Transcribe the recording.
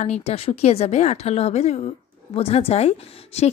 পানিটা শুকিয়ে যাবে, আঠালো হবে, বোঝা যায়।